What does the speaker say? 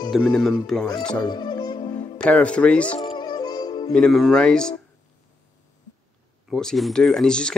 the minimum blind. So pair of threes, minimum raise. What's he going to do? And he's just